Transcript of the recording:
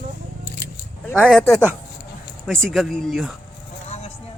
Ay, eto, eto. May sigarilyo. Ang angas niya.